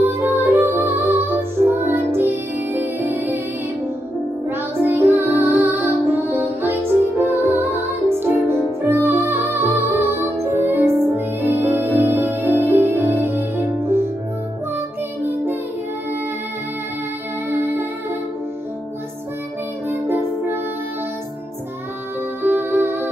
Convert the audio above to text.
On ocean deep, rousing up a mighty monster from his sleep. We're walking in the air, we're swimming in the frozen sky.